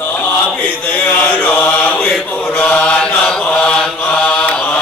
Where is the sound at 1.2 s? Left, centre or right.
Centre.